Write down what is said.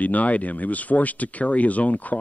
Denied him. He was forced to carry his own cross.